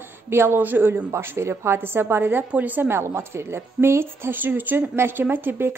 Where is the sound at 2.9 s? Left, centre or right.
Right.